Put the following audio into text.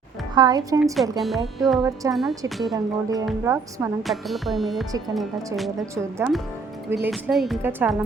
Hi friends, welcome back to our channel Chitti Rangoli and blogs. మనం కట్టెల పొయ్యి మీద చికెన్ ఎలా చేయాలో చూద్దాం. విలేజ్లో ఇంకా చాలా.